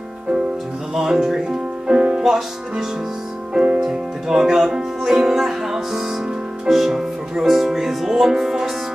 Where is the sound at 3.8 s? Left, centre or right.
Centre.